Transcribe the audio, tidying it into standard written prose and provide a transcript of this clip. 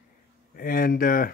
And